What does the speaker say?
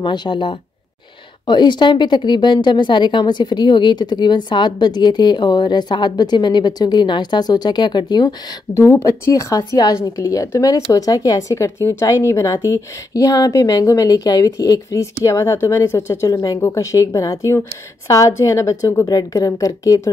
माशाल्लाह। और इस टाइम पे तकरीबन जब मैं सारे कामों से फ्री हो गई तो तकरीबन 7 बज गए थे और 7 बजे मैंने बच्चों के लिए नाश्ता सोचा क्या करती हूँ, धूप अच्छी खासी आज निकली है तो मैंने सोचा कि ऐसे करती हूँ, चाय नहीं बनाती। यहाँ पे मैंगो मैं लेके आई हुई थी, एक फ्रीज़ किया हुआ था, तो मैंने सोचा चलो मैंगो का शेक बनाती हूँ, साथ जो है ना बच्चों को ब्रेड गर्म करके थोड़ा।